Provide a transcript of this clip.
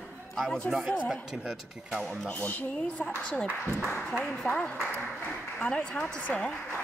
I was not expecting her to kick out on that one. She's actually playing fair. I know it's hard to say.